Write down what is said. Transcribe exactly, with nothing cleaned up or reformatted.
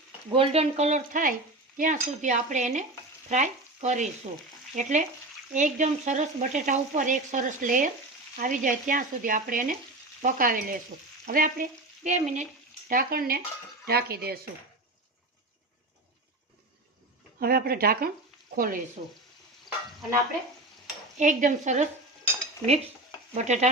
Golden colour થાય ત્યાં સુધી આપણે એને ફ્રાય કરીશું. એટલે એકદમ સરસ બટેટા ઉપર એક સરસ લેયર આવી જાય ત્યાં સુધી આપણે એને પકાવી લેશું. હવે આપણે બે મિનિટ ઢાંકણને ઢાંકી દઈશું. હવે આપણે ઢાંકણ ખોલીશું અને આપણે એકદમ સરસ મિક્સ બટેટા.